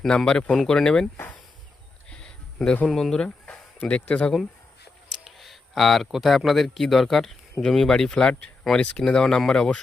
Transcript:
নাম্বারে ফোন করে নেবেন। দেখুন বন্ধুরা, দেখতে থাকুন। আর কোথায় আপনাদের কি দরকার, জমি, বাড়ি, ফ্ল্যাট, আমার স্ক্রিনে দেওয়া নাম্বারে অবশ্যই।